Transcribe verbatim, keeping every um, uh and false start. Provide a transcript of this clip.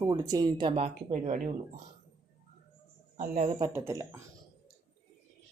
കുടിച്ച് കഴിഞ്ഞിട്ടാണ് ബാക്കി പരിപാടിയുള്ളൂ, അല്ലാതെ പറ്റത്തില്ല.